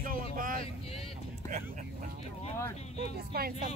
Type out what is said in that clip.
Going, bye. We'll just find something.